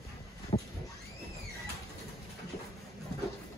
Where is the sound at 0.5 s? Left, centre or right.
Left.